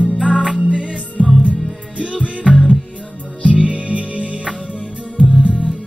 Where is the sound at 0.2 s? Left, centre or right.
Left.